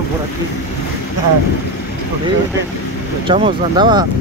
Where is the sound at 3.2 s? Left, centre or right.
Centre.